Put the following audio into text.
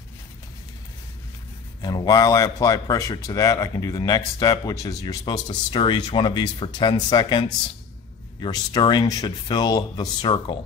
And while I apply pressure to that, I can do the next step, which is you're supposed to stir each one of these for 10 seconds. Your stirring should fill the circle.